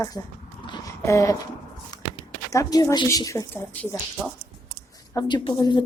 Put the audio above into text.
Tam, gdzie właśnie się światło, tam gdzie powiedzmy.